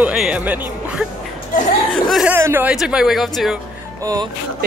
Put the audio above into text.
I am anymore. No, I took my wig off too. Oh.